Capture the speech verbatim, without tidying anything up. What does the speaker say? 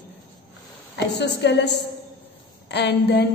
Isosceles and then.